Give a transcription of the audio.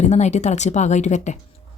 നന്നായിട്ട് തിളച്ച് പാകമായിട്ട് വരട്ടെ.